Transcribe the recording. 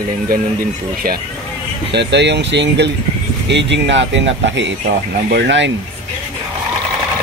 Ganun din po siya. So ito yung single aging natin na tahi ito, number 9.